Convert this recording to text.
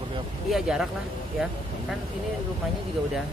Iya, jarak lah ya. Kan ini rumahnya juga udah.